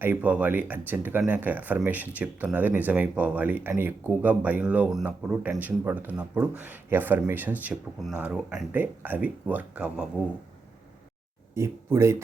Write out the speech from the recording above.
అయిపోవాలి, అర్జెంటుగా నాకు ఎఫర్మేషన్ చెప్తున్నది నిజమైపోవాలి అని ఎక్కువగా భయంలో ఉన్నప్పుడు, టెన్షన్ పడుతున్నప్పుడు ఎఫర్మేషన్స్ చెప్పుకున్నారు అంటే అవి వర్క్ అవ్వవు. ఎప్పుడైతే